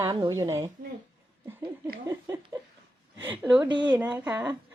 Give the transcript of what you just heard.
น้ำหนูอยู่ไหน นี่ รู้ดีนะคะ